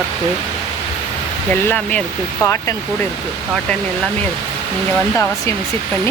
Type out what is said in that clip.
இருக்குது, எல்லாமே இருக்குது. காட்டன் கூட இருக்குது. காட்டன் எல்லாமே இருக்குது. நீங்கள் வந்து அவசியம் விசிட் பண்ணி.